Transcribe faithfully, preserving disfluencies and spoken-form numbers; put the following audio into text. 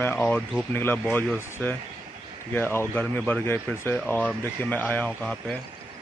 और धूप निकला बहुत जोर से, ठीक है, और गर्मी बढ़ गई फिर से। और देखिए मैं आया हूँ कहाँ पे।